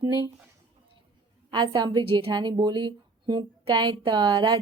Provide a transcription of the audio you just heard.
ને? આ સાંભળી જેઠાણી બોલી, હું કાંઈ તારા